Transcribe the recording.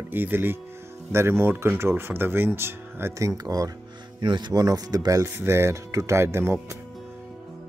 Easily. The remote control for the winch, I think, or you know, it's one of the belts there to tie them up.